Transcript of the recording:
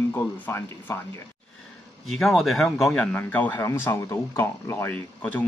該會翻幾番嘅。而家我哋香港人能夠享受到國內嗰種。